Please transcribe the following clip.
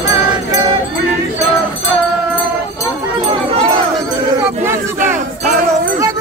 We shall stand.